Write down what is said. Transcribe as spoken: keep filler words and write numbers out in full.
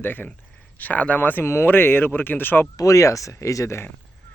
দেখেন সাদা মাছি মরে এর উপর কিন্তু সব পড়ে আছে। এই যে দেখেন।